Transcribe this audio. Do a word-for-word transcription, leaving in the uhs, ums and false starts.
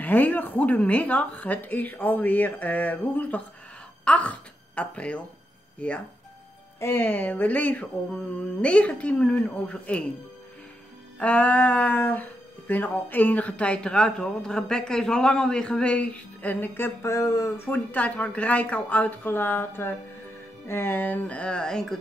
Hele goede middag. Het is alweer uh, woensdag acht april. Ja. En we leven om negentien minuten over één. Uh, ik ben er al enige tijd eruit hoor, want Rebecca is al lang alweer geweest. En ik heb uh, voor die tijd had ik Rijk al uitgelaten. En uh, enkel